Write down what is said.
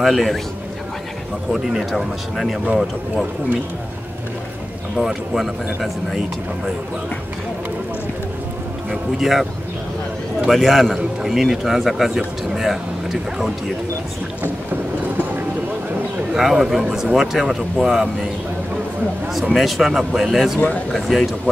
Wale macoordinator wa mashinani ambao watakuwa 10 ambao watakuwa wanafanya kazi na hii timu ambayo iko hapa. Tumekuja kukubaliana ni lini tunaanza kazi ya kutembea katika kaunti yetu ya Kisii. Hawa viongozi wote watakuwa wamesomeshwa na kuelezwa kazi yao itakuwa.